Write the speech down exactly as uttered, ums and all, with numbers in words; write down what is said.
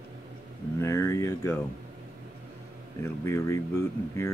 And there you go. It'll be rebooting here.